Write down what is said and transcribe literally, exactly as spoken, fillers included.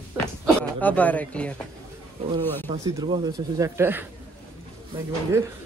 अब आ रहा है क्लियर। और हमारे पास इधर बहुत अच्छे अच्छे जैकेट है महंगे महंगे।